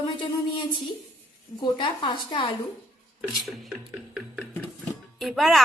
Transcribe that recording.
জন্য নিয়েছি গোটা 5টা আলু। এবার।